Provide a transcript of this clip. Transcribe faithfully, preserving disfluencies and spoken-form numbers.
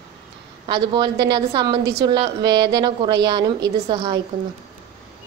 അതുപോലെ തന്നെ അത് സംബന്ധിച്ചുള്ള വേദന കുറയാനും ഇത് സഹായിക്കുന്നു.